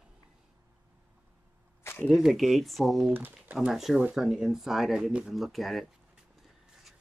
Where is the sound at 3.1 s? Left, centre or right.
Right.